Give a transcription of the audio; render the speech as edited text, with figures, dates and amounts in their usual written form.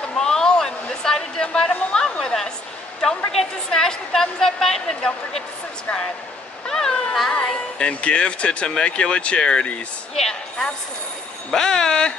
The mall and decided to invite them along with us. Don't forget to smash the thumbs up button and don't forget to subscribe. Bye. Bye. And give to Temecula Charities. Yes. Absolutely. Bye.